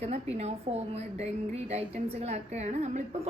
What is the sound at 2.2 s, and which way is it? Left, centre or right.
Speech, right.